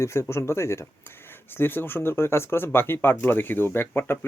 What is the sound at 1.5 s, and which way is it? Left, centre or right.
Speech, left.